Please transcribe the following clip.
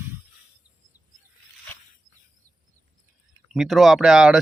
મિત્રો, આપણે આ.